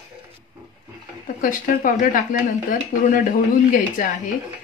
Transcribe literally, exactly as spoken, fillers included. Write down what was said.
तर custard powder टाकल्यानंतर पूर्ण ढवळून घ्यायचं आहे.